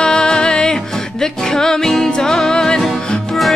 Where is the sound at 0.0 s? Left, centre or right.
Centre.